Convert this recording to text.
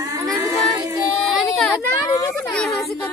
अनामिका, अनामिका, यहाँ से।